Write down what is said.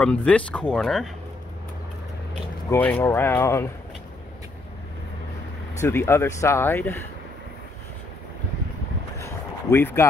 From this corner, going around to the other side, we've got